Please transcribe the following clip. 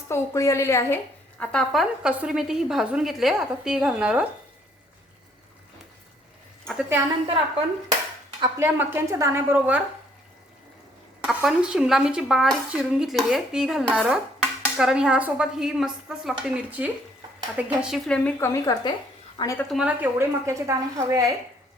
मस्त उकळी आलेली आहे. आता आपण कसुरी मेथी ही भाजून घेतली आहे, आता ती घालणार आहोत. आता त्यानंतर आपण आपल्या मक्यांच्या दाण्याबरोबर आपण शिमला मिरची बारीक चिरून घेतलेली आहे, ती घालणार आहोत, कारण ह्यासोबत ही मस्तच लागते मिरची. आता गॅसची फ्लेम मी कमी करते आणि आता तुम्हाला केवढे मक्याचे दाणे हवे आहेत.